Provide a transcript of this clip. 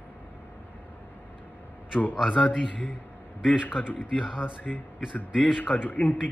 जो आज़ादी है, देश का जो इतिहास है, इस देश का जो।